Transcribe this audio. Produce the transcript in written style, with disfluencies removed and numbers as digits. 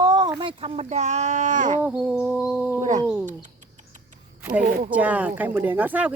ไม่ธรรมดา โอ้โห ได้แล้วจ้า ไข่มดแดงเอาเศร้า